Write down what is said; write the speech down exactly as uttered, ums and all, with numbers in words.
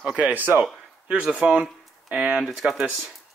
Okay, so here's the phone, and it's got this